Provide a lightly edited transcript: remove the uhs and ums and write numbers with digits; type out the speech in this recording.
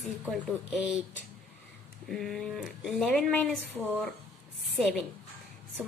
Equal to 8. 11 minus 4, 7. So